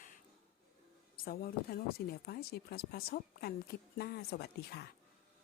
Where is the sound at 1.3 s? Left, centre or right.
Left.